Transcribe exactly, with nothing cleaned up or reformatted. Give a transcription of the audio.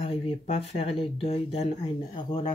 N'arrivez pas à faire le deuil d'une relation.